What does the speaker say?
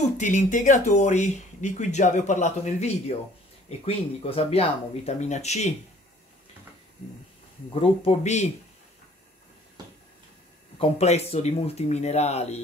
Tutti gli integratori di cui già vi ho parlato nel video. E quindi cosa abbiamo? Vitamina C, gruppo B, complesso di multiminerali.